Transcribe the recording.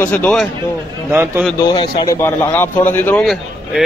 से दो है, दांतों से दो है, 12.5 लाख। आप थोड़ा सा इधर होंगे।